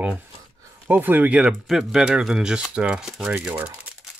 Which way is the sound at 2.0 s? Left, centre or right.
Centre.